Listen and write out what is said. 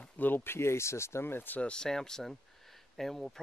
Little PA system. It's a Samson, and we'll